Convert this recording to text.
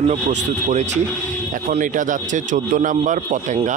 প্রস্তুত করেছি। এখন এটা যাচ্ছে 14 নাম্বার পতেঙ্গা।